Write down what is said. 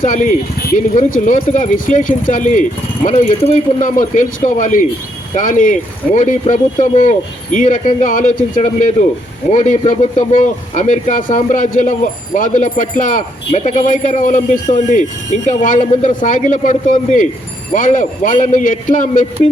దీని గురించి లోతుగా విశ్లేషించాలి, మనం ఎటువైపు ఉన్నామో తెలుసుకోవాలి. కానీ మోడీ ప్రభుత్వము ఈ రకంగా ఆలోచించడం లేదు. మోడీ ప్రభుత్వము అమెరికా సామ్రాజ్యాల వాదుల పట్ల మెతక వైఖరి అవలంబిస్తోంది. ఇంకా వాళ్ళ ముందర సాగిల పడుతోంది. వాళ్ళను ఎట్లా.